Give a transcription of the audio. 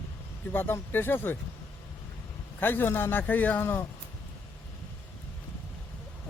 কি বাদাম টেস্ট আছে? খাইছো না না খাই এখনো?